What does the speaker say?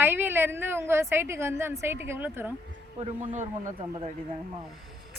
ஹைவேலேருந்து உங்கள் சைட்டுக்கு வந்து அந்த சைட்டுக்கு எவ்வளோ தூரம்? ஒரு 300 350 அடி தாங்கம்மா.